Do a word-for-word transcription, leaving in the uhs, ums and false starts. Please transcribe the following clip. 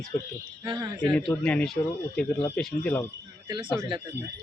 Inspector, हा हा त्यांनी तो ज्ञानेश्वर उतेकरला पेशंट दिला होता. त्याला सोडला. हं.